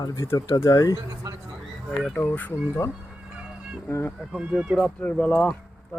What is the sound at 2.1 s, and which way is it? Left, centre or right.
Speech, left.